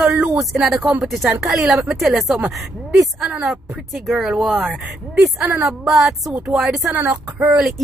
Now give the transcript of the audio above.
Lose in the competition. Kalilah, let me tell you something. This and a pretty girl war. This and a bad suit war. This and a curly.